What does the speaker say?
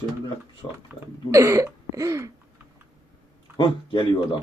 Dur. Hıh, geliyor adam.